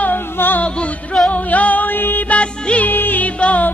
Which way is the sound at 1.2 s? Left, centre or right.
Left.